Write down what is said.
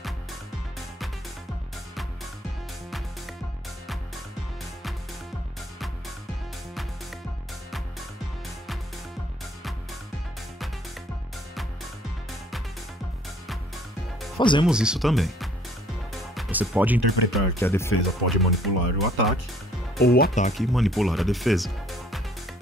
Fazemos isso também. Você pode interpretar que a defesa pode manipular o ataque, ou o ataque manipular a defesa.